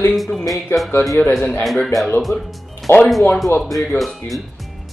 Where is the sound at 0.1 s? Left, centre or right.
Centre.